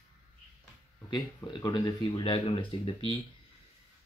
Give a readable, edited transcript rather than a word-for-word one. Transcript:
Okay, according to the free body diagram, let's take the P.